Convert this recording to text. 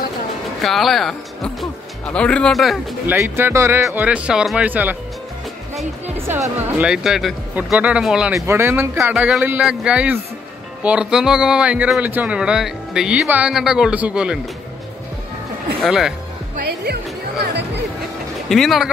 കാളയാ, അതവിടെ ഇരുന്നോട്ടെ. ലൈറ്റായിട്ട് ഒരേ ഷവർമ കഴിച്ചാലോ? ലൈറ്റായിട്ട്. ഫുഡ് കോർട്ട് അവിടെ മുകളിലാണ്. ഇവിടെയൊന്നും കടകളില്ല ഗൈസ്. പുറത്തുനിന്ന് നോക്കുമ്പോ ഭയങ്കര വെളിച്ചമാണ്. ഇവിടെ ഈ ഭാഗം കണ്ട ഗോൾഡ് സൂക്ക് പോലെ ഉണ്ട് അല്ലേ? ഇനിയും നടക്കണം.